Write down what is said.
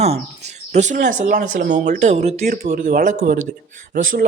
ரசூலுல்லாஹி ஸல்லல்லாஹு அலைஹி வஸல்லம் அவங்கள்ட்ட ஒரு தீர்ப்பு வருது, வழக்கு வருது. ரசூலுல்லாஹ்.